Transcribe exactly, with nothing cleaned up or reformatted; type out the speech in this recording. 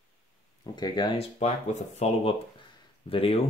Okay guys, back with a follow-up video.